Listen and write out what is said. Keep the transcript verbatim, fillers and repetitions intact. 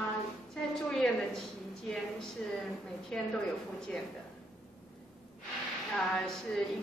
在住院的期间是每天都有复健的，啊，是一。